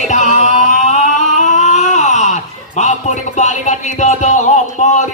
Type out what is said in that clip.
Dan mampu dikembalikan Widodo, long ball.